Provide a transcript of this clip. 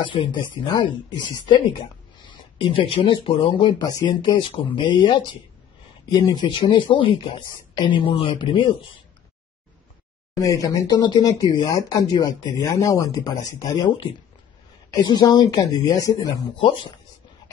Gastrointestinal y sistémica, infecciones por hongo en pacientes con VIH y en infecciones fúngicas en inmunodeprimidos. El medicamento no tiene actividad antibacteriana o antiparasitaria útil. Es usado en candidiasis de las mucosas.